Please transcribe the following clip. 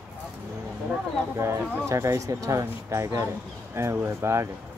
अच्छा का इसका अच्छा टाइगर है, वो है बाघ है।